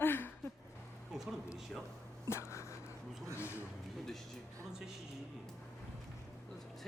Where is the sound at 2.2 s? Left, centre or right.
Left.